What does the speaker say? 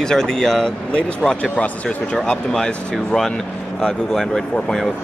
These are the latest Rockchip processors, which are optimized to run Google Android 4.0.